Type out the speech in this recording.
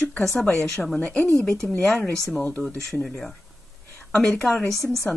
Kasaba yaşamını en iyi betimleyen resim olduğu düşünülüyor. Amerikan resim sanatı.